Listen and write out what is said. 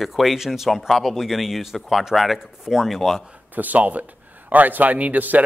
Equation, so I'm probably going to use the quadratic formula to solve it. All right, so I need to set